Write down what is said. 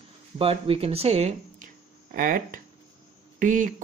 But we can say at t